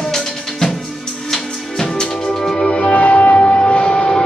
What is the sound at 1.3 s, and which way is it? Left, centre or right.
Music, centre.